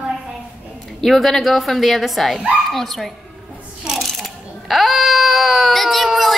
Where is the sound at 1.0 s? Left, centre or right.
Centre.